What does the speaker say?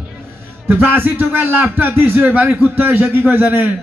তো প্রাচীর টোকায় লাভটা দিছে, ওই বাড়ির কুত্তা এসে কি কয় জানেন?